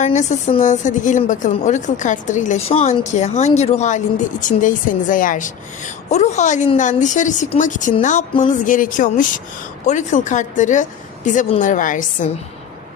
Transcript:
Nasılsınız? Hadi gelin bakalım Oracle kartlarıyla şu anki hangi ruh halinde içindeyseniz eğer o ruh halinden dışarı çıkmak için ne yapmanız gerekiyormuş? Oracle kartları bize bunları versin.